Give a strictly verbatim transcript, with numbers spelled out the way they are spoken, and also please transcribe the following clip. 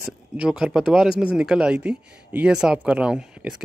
जो खरपतवार इसमें से निकल आई थी ये साफ़ कर रहा हूँ। इसके।